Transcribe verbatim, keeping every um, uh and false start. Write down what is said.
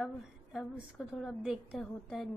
अब अब इसको थोड़ा अब देखते होता है।